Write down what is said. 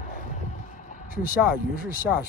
是下雨是下。